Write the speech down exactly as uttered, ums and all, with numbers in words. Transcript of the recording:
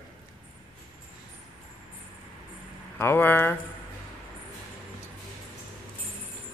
Hour.